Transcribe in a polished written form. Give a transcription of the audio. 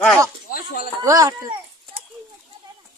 ওই।